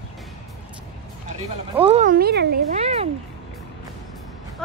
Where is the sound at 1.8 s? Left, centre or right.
Right.